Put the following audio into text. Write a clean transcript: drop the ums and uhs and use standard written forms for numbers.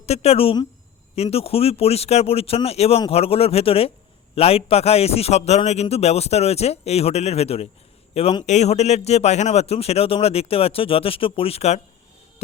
প্রত্যেকটা রুম কিন্তু খুবই পরিষ্কার পরিচ্ছন্ন এবং ঘরগুলোর ভেতরে লাইট, পাখা, এসি সব ধরনের কিন্তু ব্যবস্থা রয়েছে এই হোটেলের ভেতরে। এবং এই হোটেলের যে পায়খানা বাথরুম সেটাও তোমরা দেখতে পাচ্ছ যথেষ্ট পরিষ্কার।